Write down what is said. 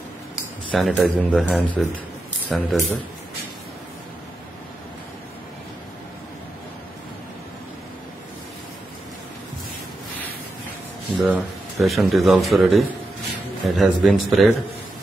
Sanitizing the hands with sanitizer. The patient is also ready. It has been sprayed.